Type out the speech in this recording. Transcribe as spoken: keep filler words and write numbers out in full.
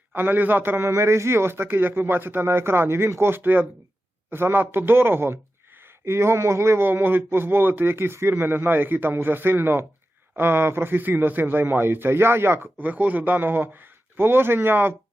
Аналізаторами мережі, ось такий, як ви бачите на екрані, він коштує занадто дорого, і його, можливо, можуть дозволити якісь фірми, не знаю, які там уже сильно е, професійно цим займаються. Я як виходжу з даного положення.